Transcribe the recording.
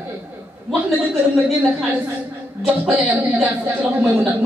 Wax na jëkkëram na génne xaalis jox ko yaayam, bu jaar sax ci loxo mooy mu ndax.